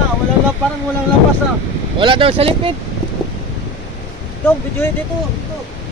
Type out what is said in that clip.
Parang walang lapas ah. Wala daw sa lipid. Dong, video dito. Dito.